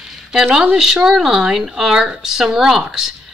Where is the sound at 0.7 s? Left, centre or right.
Centre.